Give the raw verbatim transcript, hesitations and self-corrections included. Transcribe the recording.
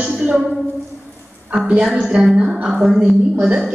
शिकलो. आपल्या मित्रांना आपण नेहमी मदत.